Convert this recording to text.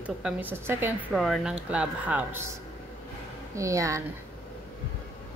Dito kami sa second floor ng clubhouse. Ayan.